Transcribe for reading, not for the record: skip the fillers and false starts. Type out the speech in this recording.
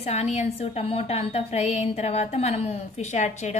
Onions, tomato అంతా fry అయిన తర్వాత మనము ఫిష్ యాడ్ చేయడం.